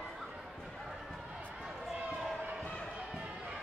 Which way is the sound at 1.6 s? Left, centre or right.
Centre.